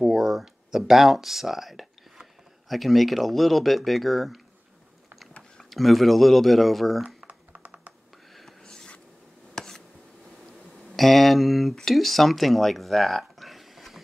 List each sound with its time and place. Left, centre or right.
0.0 s speech: centre
5.6 s speech: centre
7.2 s typing: right
8.6 s a sound: centre
11.0 s speech: centre